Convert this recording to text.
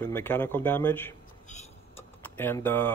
With mechanical damage, and the